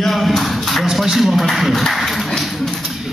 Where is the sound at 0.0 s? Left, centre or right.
Centre.